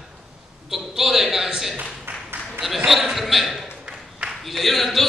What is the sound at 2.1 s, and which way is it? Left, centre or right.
Applause, right.